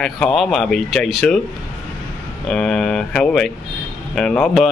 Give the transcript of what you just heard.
Khó mà bị trầy xước ha quý vị. Nó bền.